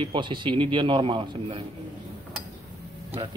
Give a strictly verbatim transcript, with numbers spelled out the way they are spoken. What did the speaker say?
Posisi ini dia normal sebenarnya. Berarti.